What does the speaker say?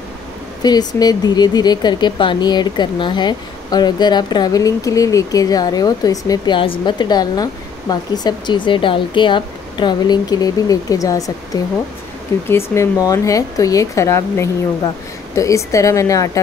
फिर इसमें धीरे धीरे करके पानी ऐड करना है। और अगर आप ट्रैवलिंग के लिए लेके जा रहे हो तो इसमें प्याज मत डालना, बाकी सब चीज़ें डाल के आप ट्रैवलिंग के लिए भी लेके जा सकते हो, क्योंकि इसमें मौन है तो ये ख़राब नहीं होगा। तो इस तरह मैंने आटा।